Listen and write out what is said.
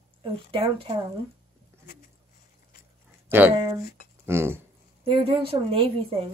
It was downtown. Yeah. And they were doing some Navy thing.